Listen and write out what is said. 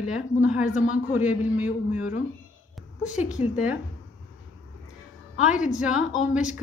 Bunu her zaman koruyabilmeyi umuyorum. Bu şekilde. Ayrıca 15